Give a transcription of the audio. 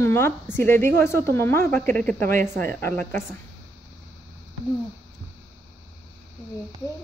Mamá, si le digo eso a tu mamá, va a querer que te vayas a la casa. No.